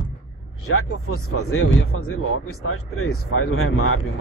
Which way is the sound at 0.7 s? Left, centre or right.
Left.